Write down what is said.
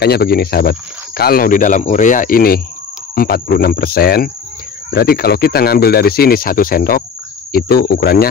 Begini sahabat, kalau di dalam urea ini 46%, berarti kalau kita ngambil dari sini 1 sendok, itu ukurannya.